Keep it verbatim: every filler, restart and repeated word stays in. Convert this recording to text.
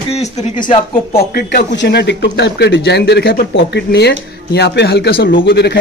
इस तरीके से आपको पॉकेट का कुछ है ना टिकटॉक टाइप का डिजाइन दे रखा है, पर पॉकेट नहीं है, यहाँ पे हल्का सा लोगो दे रखा है।